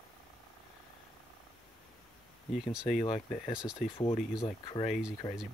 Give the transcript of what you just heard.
You can see like the SST40 is like crazy, crazy